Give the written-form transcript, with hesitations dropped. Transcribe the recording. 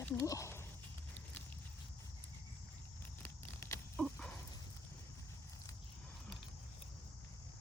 แบบนี้